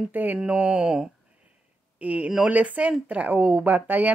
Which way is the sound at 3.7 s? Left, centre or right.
Right.